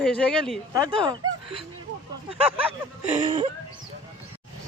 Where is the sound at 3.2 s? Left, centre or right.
Centre.